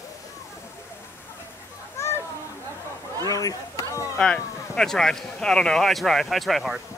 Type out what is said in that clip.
Really? All right. I tried. I don't know. I tried. I tried hard.